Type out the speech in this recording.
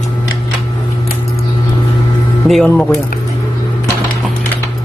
Hindi, on mo, kuya.